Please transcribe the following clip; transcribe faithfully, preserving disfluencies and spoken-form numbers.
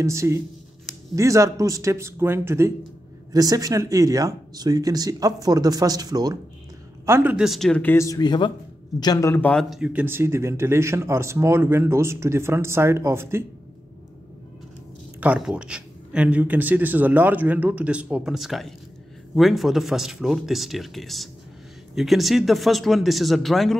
Can see these are two steps going to the receptional area. So you can see up for the first floor. Under this staircase we have a general bath. You can see the ventilation or small windows to the front side of the car porch, and you can see this is a large window to this open sky going for the first floor. This staircase, you can see the first one, this is a drawing room.